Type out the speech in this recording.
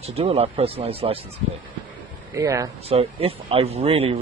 To do a personalized license plate. Yeah. So if I really,